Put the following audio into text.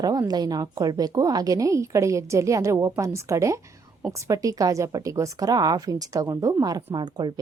ಒಂದು ಲೈನ್ ಹಾಕ್ಕೊಳ್ಬೇಕು. ಹಾಗೆಯೇ ಈ ಕಡೆ ಎಜ್ಜಲ್ಲಿ, ಅಂದರೆ ಓಪನ್ಸ್ ಕಡೆ ಉಕ್ಸ್ಪಟ್ಟಿ ಕಾಜಾಪಟ್ಟಿಗೋಸ್ಕರ ಹಾಫ್ ಇಂಚ್ ತಗೊಂಡು ಮಾರ್ಕ್ ಮಾಡ್ಕೊಳ್ಬೇಕು.